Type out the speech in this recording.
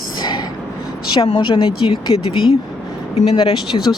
Ще, може, недільки дві, і ми нарешті.